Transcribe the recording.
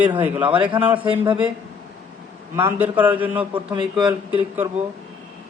বের হয়ে গেল। আবার এখানে আমরা সেমভাবে মান বের করার জন্য প্রথমে ইকুয়াল ক্লিক করব।